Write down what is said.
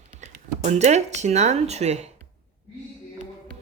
언제? 지난주에.